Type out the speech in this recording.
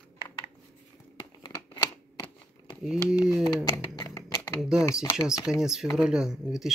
И да, сейчас конец февраля.